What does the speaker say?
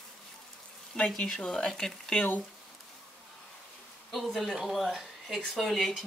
Making sure that I can feel all the little exfoliating.